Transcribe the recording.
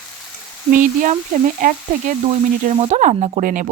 Medium ফ্লেমে 1 থেকে 2 মিনিটের মতো রান্না করে নেব।